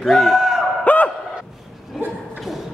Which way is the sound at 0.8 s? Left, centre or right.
Left.